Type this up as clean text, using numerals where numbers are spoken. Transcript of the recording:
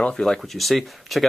If you like what you see, check out.